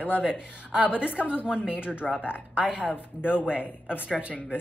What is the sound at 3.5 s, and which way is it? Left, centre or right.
Speech, right.